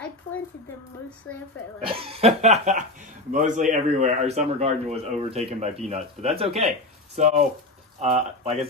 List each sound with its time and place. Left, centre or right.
1.8 s chuckle: centre
3.3 s a man's voice: right